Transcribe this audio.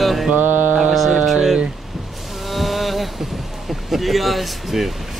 Bye. Have a safe trip. See you guys. See you.